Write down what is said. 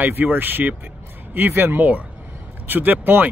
Viewership even more, to the point.